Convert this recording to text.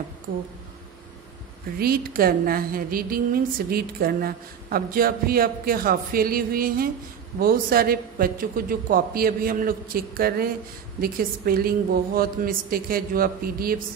आपको रीड करना है। Reading means read करना। अब जो अभी आपके हाफ ईयरली हुए हैं, बहुत सारे बच्चों को जो कॉपी अभी हम लोग चेक कर रहे हैं, देखिए स्पेलिंग बहुत मिस्टेक है। जो आप पीडीएफ।